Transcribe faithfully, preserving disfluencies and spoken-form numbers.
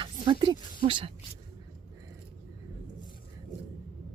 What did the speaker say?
Смотри, Маша.